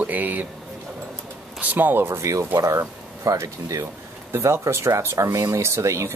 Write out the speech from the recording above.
A small overview of what our project can do. The Velcro straps are mainly so that you can